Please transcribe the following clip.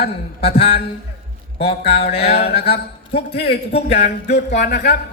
ท่านประธานบอกกล่าวแล้วนะครับ ทุกที่ทุกอย่างหยุดก่อนนะครับ